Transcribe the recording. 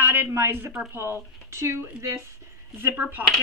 Added my zipper pull to this zipper pocket.